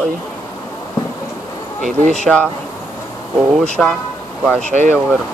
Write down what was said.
إليشع وهوشع وأشعيا وغيرهم.